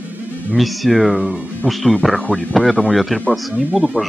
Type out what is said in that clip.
Миссия впустую проходит, поэтому я трепаться не буду, пожалуй.